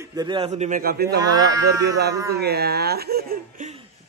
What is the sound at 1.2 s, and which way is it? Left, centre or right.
Speech, centre.